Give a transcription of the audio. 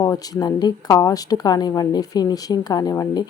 వచ్చిందండి. కాస్ట్ కానివ్వండి, ఫినిషింగ్ కానివ్వండి.